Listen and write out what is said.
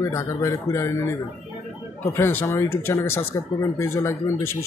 ঢাকার বাইরে কুরিয়ার এনে নেবেন। তো ফ্রেন্ডস, আমার ইউটিউব চ্যানেলকে সাবস্ক্রাইব করবেন, পেজে লাইক দেবেন, বেশি বেশি।